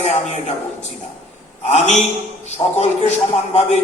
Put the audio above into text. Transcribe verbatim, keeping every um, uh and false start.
আমি এটা বলছি না, আমি সকলকে সমানভাবে।